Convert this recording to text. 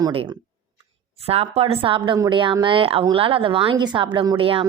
முடியும். சாப்பாடு சாப்பிட முடியாமல், அவங்களால அதை வாங்கி சாப்பிட முடியாமல்.